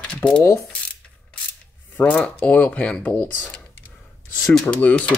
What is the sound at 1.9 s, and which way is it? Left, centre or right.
Speech, centre.